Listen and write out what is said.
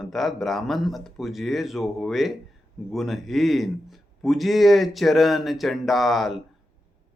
म्हणतात, ब्राह्मण मत पूजिये जो होवे गुणहीन, पूजिये चरण चंडाल.